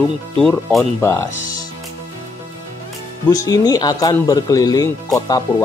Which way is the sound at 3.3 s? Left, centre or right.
Centre.